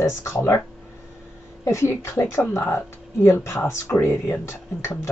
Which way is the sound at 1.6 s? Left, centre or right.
Left.